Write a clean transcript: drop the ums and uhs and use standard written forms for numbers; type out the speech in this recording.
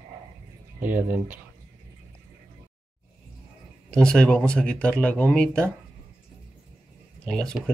Ahí adentro. Entonces ahí vamos a quitar la gomita en la sujeción.